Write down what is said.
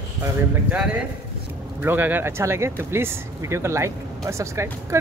और अभी हम लोग जा रहे हैं। ब्लॉग अगर अच्छा लगे तो प्लीज़ वीडियो को लाइक और सब्सक्राइब कर।